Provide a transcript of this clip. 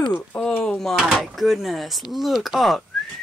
Oh my goodness, look, oh.